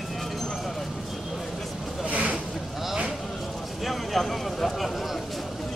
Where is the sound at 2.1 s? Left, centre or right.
Right.